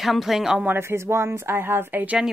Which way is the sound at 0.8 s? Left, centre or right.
Right.